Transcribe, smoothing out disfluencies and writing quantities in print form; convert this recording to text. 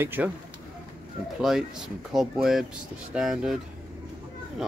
Nature. Some plates, some cobwebs, the standard.